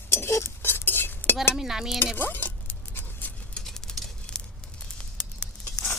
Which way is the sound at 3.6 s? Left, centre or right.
Centre.